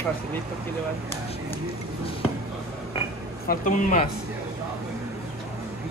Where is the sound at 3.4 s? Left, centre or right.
Left.